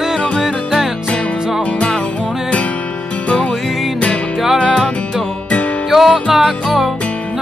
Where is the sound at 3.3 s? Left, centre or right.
Left.